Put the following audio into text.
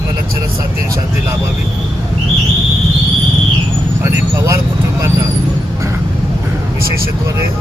मला चिरशांती शांती लाभावी आणि पवार कुटुंबांना विशेषत्वाने.